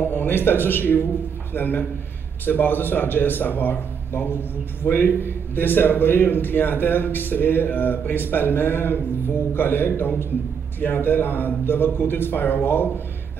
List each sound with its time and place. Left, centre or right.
0.0 s a man's voice: left